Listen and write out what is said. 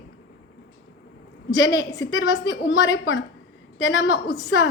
જેને 70 વર્ષની ઉંમરે પણ તેનામાં ઉત્સાહ.